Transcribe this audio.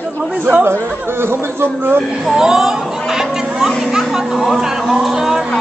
Không biết zoom. Không biết zoom nữa. Ủa, bạn kinh quốc thì các con tổ là hồ sơ.